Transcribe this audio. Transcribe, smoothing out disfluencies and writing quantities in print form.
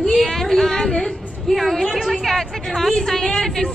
And, you know, if you look at the top scientific